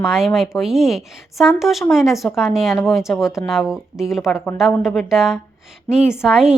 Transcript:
మాయమైపోయి సంతోషమైన సుఖాన్ని అనుభవించబోతున్నావు. దిగులు పడకుండా ఉండు బిడ్డ. నీ సాయి.